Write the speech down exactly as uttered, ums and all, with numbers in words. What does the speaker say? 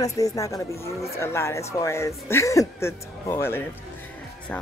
Honestly, it's not gonna be used a lot as far as the toilet. So.